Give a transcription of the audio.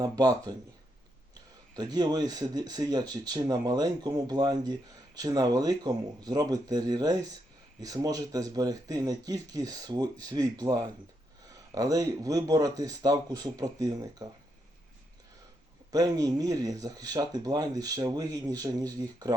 На батоні. Тоді ви, сидячи чи на маленькому блайнді, чи на великому, зробите ререйз і зможете зберегти не тільки свій блайнд, але й вибороти ставку супротивника. В певній мірі захищати блайнди ще вигідніше, ніж їх красти.